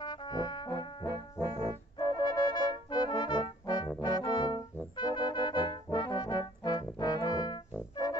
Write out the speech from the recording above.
(no speech)